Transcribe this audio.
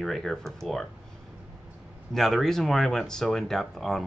Right here for floor. Now, the reason why I went so in depth on